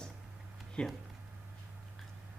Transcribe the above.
Here.